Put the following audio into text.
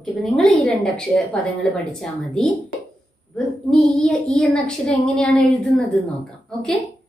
അപ്പൊ നിങ്ങൾ ഈ രണ്ട് പദങ്ങൾ പഠിച്ചാൽ മതി. അപ്പൊ ഇനി ഈ എന്ന അക്ഷരം എങ്ങനെയാണ് എഴുതുന്നത് നോക്കാം. ഓക്കെ.